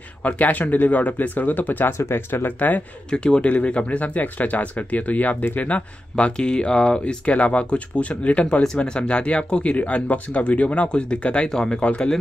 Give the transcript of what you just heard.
और cash on delivery order place करोगे तो 50 रुपये एक्स्ट्रा लगता है, क्योंकि वो डिलीवरी कंपनी हमसे एक्स्ट्रा चार्ज करती है। तो ये आप देख लेना। बाकी इसके अलावा कुछ पूछ, रिटर्न पॉलिसी मैंने समझा दिया आपको कि अनबॉक्सिंग का वीडियो बनाओ, कुछ दिक्कत आई तो हमें कॉल कर लेना।